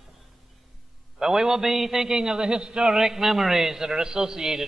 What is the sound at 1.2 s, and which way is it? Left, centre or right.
Speech, centre.